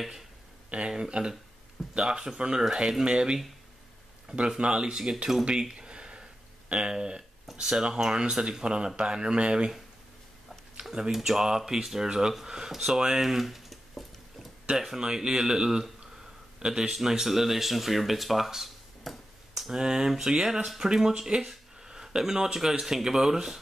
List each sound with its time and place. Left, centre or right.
0.7 s speech: right
0.9 s speech: centre
5.4 s a sound: right
6.7 s speech: right
10.8 s speech: centre
14.8 s speech: centre
19.7 s speech: centre